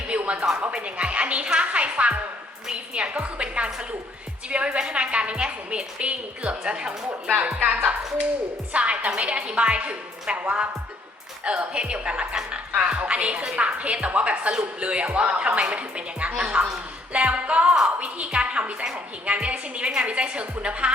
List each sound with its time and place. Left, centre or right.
0.1 s music: right
0.7 s a woman's voice: right
8.7 s a woman's voice: right